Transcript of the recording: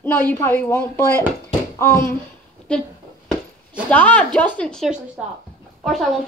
No, you probably won't, but stop, Justin, seriously stop. Or else I won't.